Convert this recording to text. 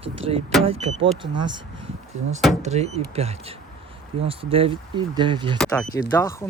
93,5, капот у нас 93,5, 99,9. Так, і дах у